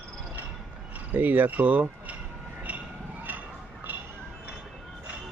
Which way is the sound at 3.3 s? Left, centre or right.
Right.